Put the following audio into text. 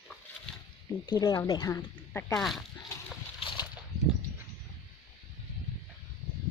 ปีที่แล้วได้หาตะกร้า